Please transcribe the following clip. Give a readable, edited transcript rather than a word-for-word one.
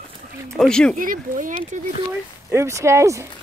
Oh shoot. Did a boy enter the door? Oops, guys.